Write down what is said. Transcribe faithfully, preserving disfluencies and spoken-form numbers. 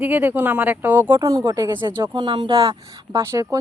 এদিকে দেখুন আমার একটা অঘটন ঘটে গেছে। যখন আমরা বাঁশের।